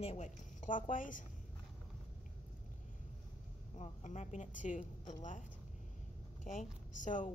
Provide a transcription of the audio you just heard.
It what, clockwise? Well, I'm wrapping it to the left. Okay, so.